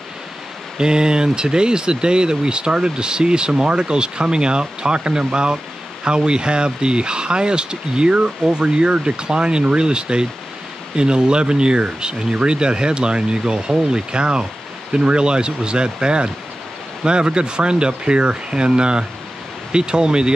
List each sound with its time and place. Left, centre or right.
0.7 s speech: right